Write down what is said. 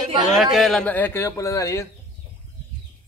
No, es que yo por la nariz.